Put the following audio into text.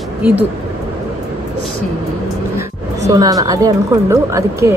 ಇದು. ಸೊ ನಾನು ಅದೇ ಅನ್ಕೊಂಡು ಅದಕ್ಕೆ.